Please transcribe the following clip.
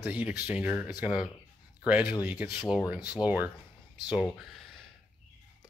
The heat exchanger is going to gradually get slower and slower. So